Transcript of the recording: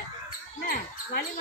என்ன வலி.